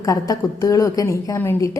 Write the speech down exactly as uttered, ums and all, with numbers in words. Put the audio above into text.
കറുത്ത കുത്തുകളും ഒക്കെ നീക്കാൻ വേണ്ടിയിട്ട്.